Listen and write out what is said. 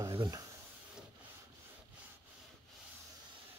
Päivän.